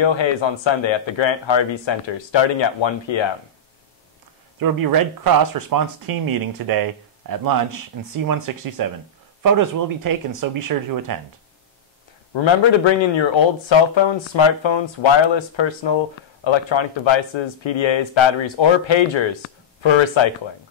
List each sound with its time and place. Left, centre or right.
0.0 s speech: left
4.6 s speech: right
12.4 s speech: left